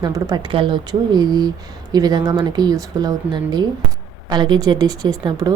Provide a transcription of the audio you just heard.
పట్టుకెళ్ళవచ్చు. ఇది ఈ విధంగా మనకి యూస్ఫుల్ అవుతుందండి. అలాగే జర్నీస్ చేసినప్పుడు.